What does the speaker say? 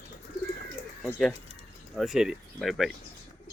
Okay, അപ്പോൾ ശരി, bye bye.